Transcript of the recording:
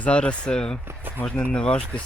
Зараз можна не важитись.